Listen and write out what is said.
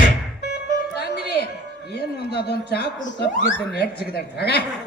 ತಂದ್ವಿ. ಏನು ಒಂದು ಅದೊಂದು ಚಾ ಕುಡ್ ಕಪ್ ಗೆದ್ದ ನೆಟ್ ಸಿಗದ.